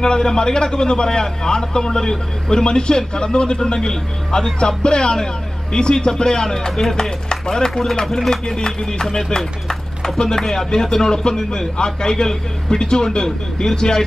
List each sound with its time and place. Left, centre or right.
0.0 s a man's voice: centre